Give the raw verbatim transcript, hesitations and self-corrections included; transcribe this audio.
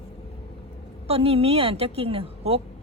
ต้นนี้มีอันจะกิ่งเนี่ยหก